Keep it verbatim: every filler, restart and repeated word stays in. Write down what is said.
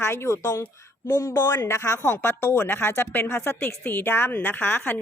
อยู่ตรงมุมบนนะคะของประตูนะคะ จะเป็นพลาสติกสีดำนะคะคัน